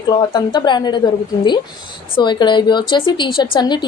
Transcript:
Cloth అంతా branded దొరుకుతుంది. So ఇక్కడ ఇవి వచ్చేసి టీ షర్ట్స్ అన్ని.